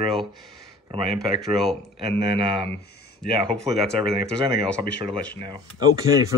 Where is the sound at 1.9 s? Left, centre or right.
Centre.